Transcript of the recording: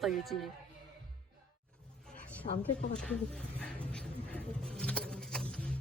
유지. 안 될 것 같아요.